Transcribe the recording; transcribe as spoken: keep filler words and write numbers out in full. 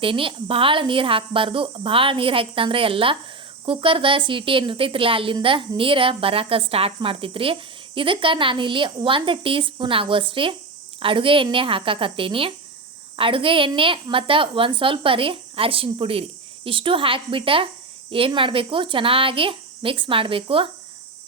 ಭಾಳ ನೀರು ಹಾಕಬಾರ್ದು. ಭಾಳ ನೀರು ಹಾಕ್ತಂದ್ರೆ ಎಲ್ಲ ಕುಕ್ಕರ್ದ ಸೀಟಿ ಏನಿರ್ತೈತ್ರಲ್ಲ, ಅಲ್ಲಿಂದ ನೀರು ಬರಾಕ ಸ್ಟಾರ್ಟ್ ಮಾಡ್ತೈತ್ರಿ. ಇದಕ್ಕೆ ನಾನಿಲ್ಲಿ ಒಂದು ಟೀ ಸ್ಪೂನ್ ಆಗುವಷ್ಟು ಅಡುಗೆ ಎಣ್ಣೆ ಹಾಕಾಕತ್ತೀನಿ. ಅಡುಗೆ ಎಣ್ಣೆ ಮತ್ತು ಒಂದು ಸ್ವಲ್ಪ ರೀ ಅರ್ಶಿನ ಪುಡಿ ರೀ. ಇಷ್ಟು ಹಾಕಿಬಿಟ್ಟು ಏನು ಮಾಡಬೇಕು, ಚೆನ್ನಾಗಿ ಮಿಕ್ಸ್ ಮಾಡಬೇಕು.